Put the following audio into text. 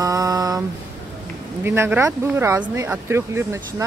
Виноград был разный, от 3 лир начиная.